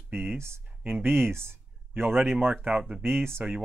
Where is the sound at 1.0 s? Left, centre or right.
Right.